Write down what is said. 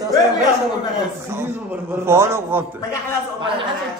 Foono ku qabtay. Dhagaxdaas oo.